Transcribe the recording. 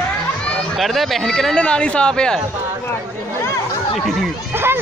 कर दे बहन के लंडे नानी साहब यार।